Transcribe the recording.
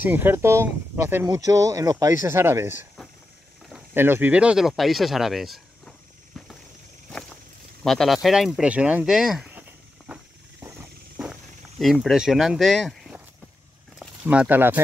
Injerto lo hacen mucho en los países árabes, en los viveros de los países árabes. Matalafera impresionante. Impresionante. Matalafera.